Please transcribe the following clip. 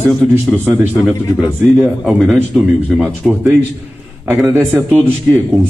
Centro de Instrução e Adestramento de Brasília, Almirante Domingos de Matos Cortez, agradece a todos que, com